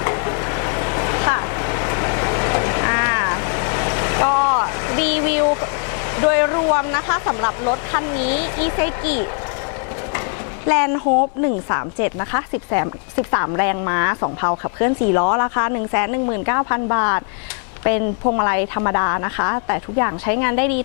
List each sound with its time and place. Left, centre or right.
0.0 s vehicle: left
6.1 s speech: left
10.7 s a woman's voice: left